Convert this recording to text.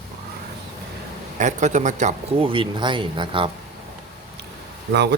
แอดก็จะมาจับคู่วินให้นะครับ เราก็